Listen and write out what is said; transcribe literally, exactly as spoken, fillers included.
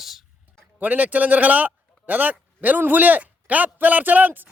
কঠিন এক চ্যালেঞ্জের খেলা। দাদা, বেলুন ফুলিয়ে কাপ ফেলার চ্যালেঞ্জ।